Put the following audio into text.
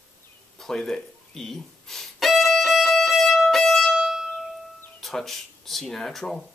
Play the E, touch C natural,